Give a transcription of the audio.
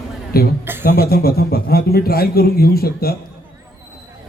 ठेवा. थांबा थांबा थांबा. हा, तुम्ही ट्रायल करून घेऊ शकता.